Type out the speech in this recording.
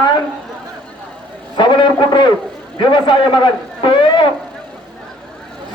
சவலூர் குற்று விவசாய மகன் 2.